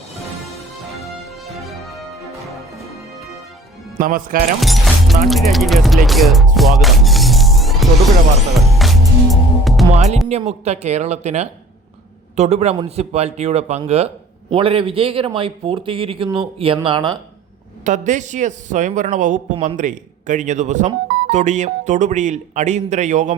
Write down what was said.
നമസ്കാരം, നാട്ടുരാജ്യ ന്യൂസിലേക്ക് സ്വാഗതം. തൊടുപുഴ വാർത്തകൾ. മാലിന്യമുക്ത കേരളത്തിന് തൊടുപുഴ മുനിസിപ്പാലിറ്റിയുടെ പങ്ക് വളരെ വിജയകരമായി പൂർത്തീകരിക്കുന്നു എന്നാണ് തദ്ദേശീയ സ്വയംഭരണ വകുപ്പ് മന്ത്രി കഴിഞ്ഞ ദിവസം തൊടുപുഴയിൽ അടിയന്തര യോഗം.